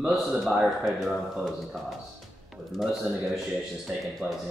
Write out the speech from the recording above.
Most of the buyers paid their own closing costs, with most of the negotiations taking place.